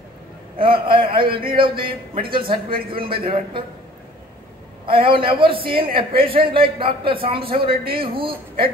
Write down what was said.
I will read out the medical certificate given by the doctor. I have never seen a patient like Dr. Sambasiva Reddy who at